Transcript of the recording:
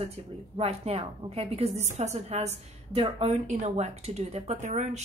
Positively right now, okay? Because this person has their own inner work to do. They've got their own